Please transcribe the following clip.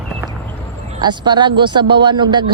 Asparagus sa bawan og daghan.